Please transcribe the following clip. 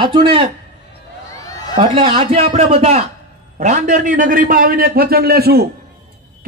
સાચું ને? એટલે આજે આપણે બધા રાંદેરની નગરીમાં આવીને એક વચન લેશું.